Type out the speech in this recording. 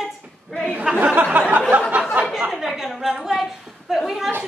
Right? Chicken, and they're going to run away. But we have to